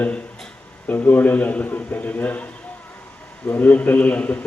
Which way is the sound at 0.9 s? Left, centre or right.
Left.